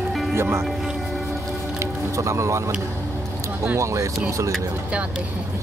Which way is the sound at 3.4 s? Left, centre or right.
Right.